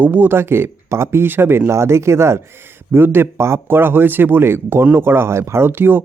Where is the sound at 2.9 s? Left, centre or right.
Right.